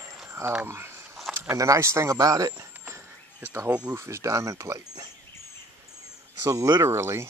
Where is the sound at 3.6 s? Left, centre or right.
Right.